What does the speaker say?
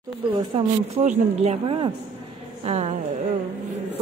Что было самым сложным для вас?